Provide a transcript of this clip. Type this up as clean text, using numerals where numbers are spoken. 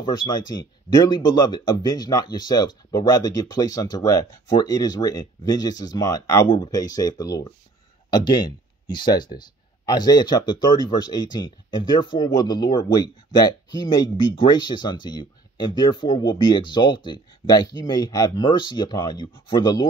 Verse 19, dearly beloved, avenge not yourselves, but rather give place unto wrath. For it is written, vengeance is mine, I will repay, saith the Lord. Again, he says this. Isaiah chapter 30, verse 18, and therefore will the Lord wait, that he may be gracious unto you, and therefore will be exalted, that he may have mercy upon you. For the Lord